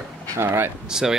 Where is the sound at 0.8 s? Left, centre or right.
Centre.